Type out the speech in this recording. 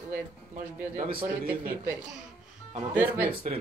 Може би един от първите флипери. Ама той не е.